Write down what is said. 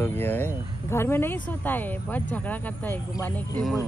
हो गया है। घर में नहीं सोता है, बहुत झगड़ा करता है, घुमाने के लिए।